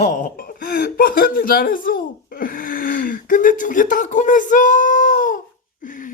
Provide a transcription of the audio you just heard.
박은지 잘했어. 근데 두 개 다 꼬맸어.